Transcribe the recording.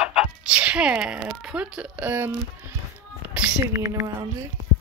Chair. Put obsidian around it.